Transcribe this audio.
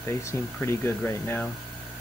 They seem pretty good right now.